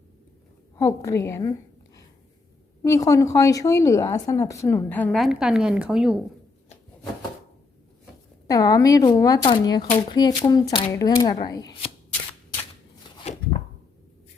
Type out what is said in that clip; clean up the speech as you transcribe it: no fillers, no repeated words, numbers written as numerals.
หกเหรียญ มีคนคอยช่วยเหลือสนับสนุนทางด้านการเงินเขาอยู่ แต่ว่าไม่รู้ว่าตอนนี้เขาเครียดกลุ้มใจเรื่องอะไร